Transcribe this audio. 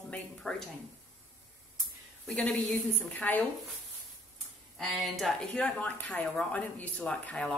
Meat and protein. We're going to be using some kale. And if you don't like kale, right, I didn't used to like kale.